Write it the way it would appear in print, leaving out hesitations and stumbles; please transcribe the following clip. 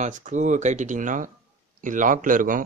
ஸ்க்ரூவை கட்டிட்டிங்கன்னா இது லாக்கில் இருக்கும்.